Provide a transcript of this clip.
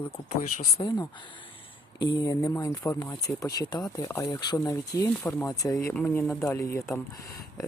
Коли купуєш рослину і немає інформації почитати, а якщо навіть є інформація, мені надалі є там.